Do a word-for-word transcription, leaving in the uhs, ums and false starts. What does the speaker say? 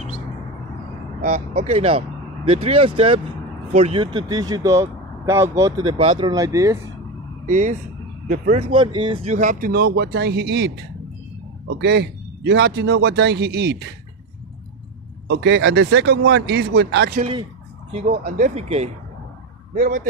Uh, okay, now, the three steps for you to teach your dog how to go to the bathroom like this is, the first one is you have to know what time he eat. Okay, you have to know what time he eat. Okay, and the second one is when actually he go and defecate.